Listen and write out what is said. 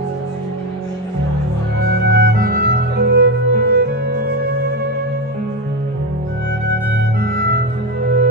(no speech)